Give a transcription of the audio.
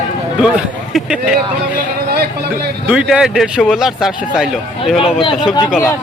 দুইটায় 150 বললো আর 400 চাইলো। এই হলো অবস্থা সবজি কলা।